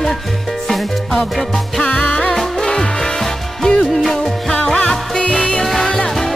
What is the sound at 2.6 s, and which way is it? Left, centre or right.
Music, centre.